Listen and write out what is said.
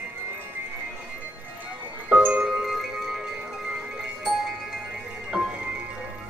(no speech)